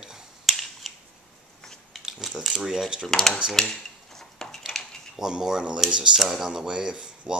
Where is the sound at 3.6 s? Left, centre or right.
Centre.